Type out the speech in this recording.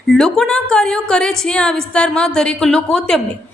લોકોના કાર્યો કરે છે. આ વિસ્તારમાં દરેક લોકો તેમને.